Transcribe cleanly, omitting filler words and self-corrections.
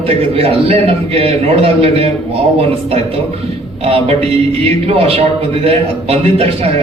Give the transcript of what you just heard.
ತೆಗೆದ್ವಿ. ಅಲ್ಲೇ ನಮ್ಗೆ ನೋಡಿದಾಗ್ಲೇನೆ ವಾವ್ ಅನಿಸ್ತಾ ಇತ್ತು. ಬಟ್ ಈಗಲೂ ಆ ಶಾಟ್ ಬಂದಿದೆ. ಅದು ಬಂದಿದ ತಕ್ಷಣ.